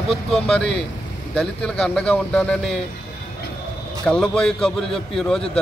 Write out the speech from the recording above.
ప్రభుత్వం మరి దళితులకు అండగా ఉంటానని కళ్ళబోయి కబుర్లు చెప్పి ఈరోజు.